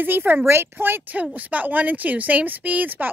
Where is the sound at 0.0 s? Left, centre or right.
Right.